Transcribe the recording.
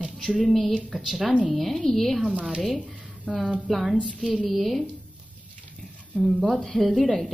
Actually में ये कचरा नहीं है, ये हमारे प्लांट्स के लिए बहुत हेल्दी डाइट।